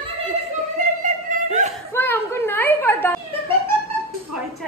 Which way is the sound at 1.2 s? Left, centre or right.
Right.